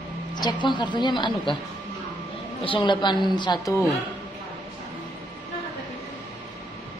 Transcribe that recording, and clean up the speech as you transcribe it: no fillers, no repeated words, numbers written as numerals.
Cek bang kartunya anu kah? 081.